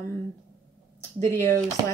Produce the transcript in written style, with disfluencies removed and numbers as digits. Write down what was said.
videos.